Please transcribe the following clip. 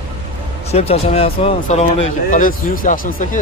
Shep, charchamayapsizmi? Assalomu alaykum. Qalaysiz, yaxshimisiz aka?